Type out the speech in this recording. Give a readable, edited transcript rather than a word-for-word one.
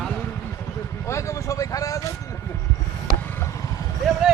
সবাই খারাপ।